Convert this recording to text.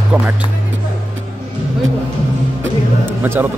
Comment. मैं चारों तरफ।